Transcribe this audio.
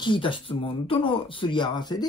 聞いた質問とのすり合わせで。